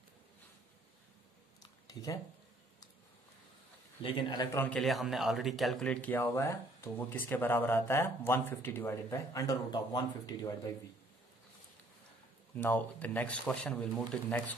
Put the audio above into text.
ठीक है, लेकिन इलेक्ट्रॉन के लिए हमने ऑलरेडी कैलकुलेट किया हुआ है, तो वो किसके बराबर आता है, 150 divided by under root of 150 divided by v। Now the next question, we'll move to the next.